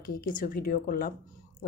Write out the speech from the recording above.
কিছু ভিডিও করলাম।